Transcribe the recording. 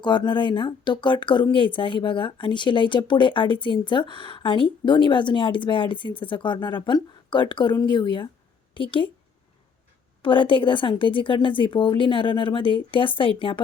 Corner आहे ना तो कट करून घ्यायचा आहे बघा. आणि शिलाईच्या पुढे 2.5 इंच आणि दोन्ही बाजूने 2.5 बाय 2.5 इंचाचा कॉर्नर आपण कट करून घेऊया. ठीक आहे, परत एकदा सांगते, जिकडनं झीप ओवली ना रनरमध्ये त्याच साईडने आपण.